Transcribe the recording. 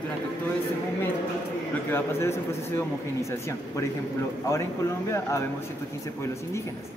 Durante todo ese momento, lo que va a pasar es un proceso de homogenización. Por ejemplo, ahora en Colombia habemos 115 pueblos indígenas.